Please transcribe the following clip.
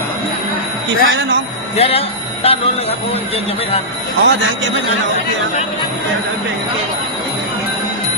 กี่ไฟต์แล้วน้อง เดี๋ยวนะด้านโน้นเลยครับเพราะว่าเกมยังไม่ทัน อ๋อเดี๋ยวเกมไม่ทันโอเคเดี๋ยวเปลี่ยนเกมก่อน